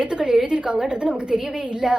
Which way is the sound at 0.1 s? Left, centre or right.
Right.